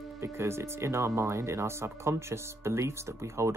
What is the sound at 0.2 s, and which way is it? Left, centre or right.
Speech, right.